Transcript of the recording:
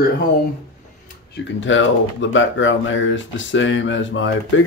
At home, as you can tell, the background there is the same as my bigger.